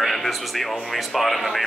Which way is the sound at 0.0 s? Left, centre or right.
Centre.